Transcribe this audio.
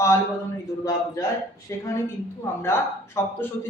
আলবোধনী দুর্গা পূজায়, সেখানে কিন্তু আমরা সপ্তশতী।